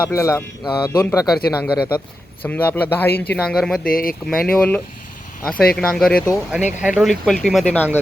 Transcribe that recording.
आपल्याला दोन प्रकारचे नांगर येतात. समजा आपला 10 इंची नांगरमध्ये एक मॅन्युअल असा एक नांगर येतो आणि एक हायड्रोलिक पलटीमध्ये नांगर.